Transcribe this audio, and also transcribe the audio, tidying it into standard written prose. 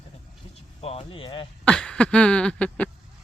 Bỏ liền.